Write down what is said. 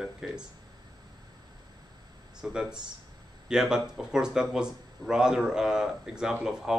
That case. So that's, yeah, but of course that was rather an example of how